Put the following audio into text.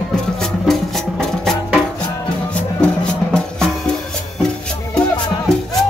(no speech)